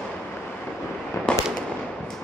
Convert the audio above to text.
(no speech)